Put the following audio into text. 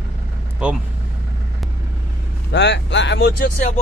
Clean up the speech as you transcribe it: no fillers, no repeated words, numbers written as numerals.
Bùm. Đấy, lại một chiếc xe.